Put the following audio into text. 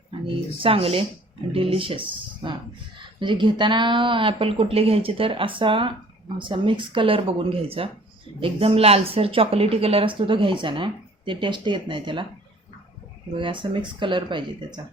आणि चांगले, डिलिशियस. हां, म्हणजे घेताना ॲपल कुठले घ्यायचे तर असा असा मिक्स कलर बघून घ्यायचा. एकदम लालसर चॉकलेटी कलर असतो तो घ्यायचा नाही, ते टेस्ट येत नाही त्याला. बघा, असं मिक्स कलर पाहिजे त्याचा.